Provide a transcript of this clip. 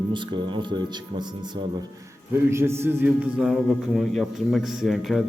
Muskaların ortaya çıkmasını sağlar. Ve ücretsiz yıldızname bakımı yaptırmak isteyen kardeşlerim.